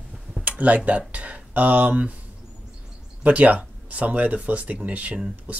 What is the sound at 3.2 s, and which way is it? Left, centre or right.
Speech, right.